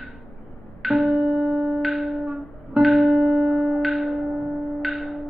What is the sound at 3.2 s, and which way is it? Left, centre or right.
Music, right.